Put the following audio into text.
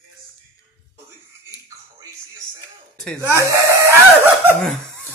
He crazy as hell.